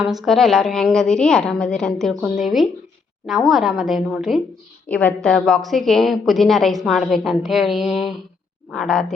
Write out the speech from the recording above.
ನಮಸ್ಕಾರ ಎಲ್ಲರೂ ಹೆಂಗದೀರಿ? ಆರಾಮದೀರಿ ಅಂತ ತಿಳ್ಕೊಂಡೇವಿ. ನಾವು ಆರಾಮದೇವಿ ನೋಡಿರಿ. ಇವತ್ತು ಬಾಕ್ಸಿಗೆ ಪುದೀನ ರೈಸ್ ಮಾಡ್ಬೇಕಂಥೇಳಿ ಮಾಡಾತಿ.